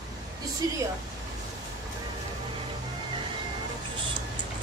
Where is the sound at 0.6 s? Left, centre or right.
Centre.